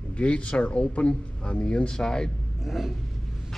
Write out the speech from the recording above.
Gates are open on the inside.